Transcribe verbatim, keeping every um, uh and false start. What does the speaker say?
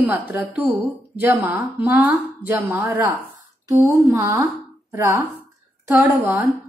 मात्रा तू जमा मा जमा रा, तू मा रा. Third one.